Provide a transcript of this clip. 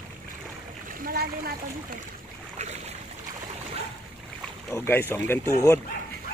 Malalim ata dito. Oh guys, oh, hanggang tuhod.